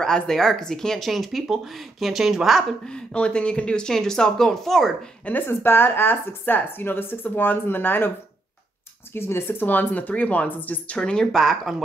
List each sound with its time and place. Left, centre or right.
0.0 s speech: centre
2.8 s speech: centre
5.5 s speech: left
9.1 s speech: left
11.0 s speech: centre